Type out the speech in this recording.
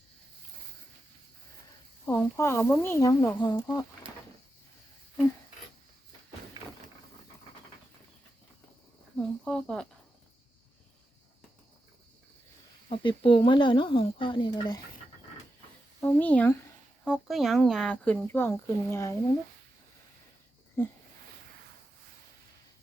ของพ่อก็บ่มีหยังดอกของพ่อ ของพ่อก็ เอาไปปลูกมาแล้วเนาะของพ่อนี่ก็ได้ บ่มีหยัง ฮกก็หยังหญ้าขึ้นช่วงขึ้นหญ้านี่มั้งเนาะ